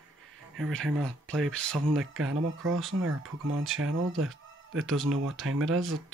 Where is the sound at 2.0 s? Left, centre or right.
Right.